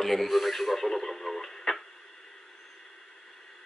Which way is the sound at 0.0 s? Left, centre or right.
Centre.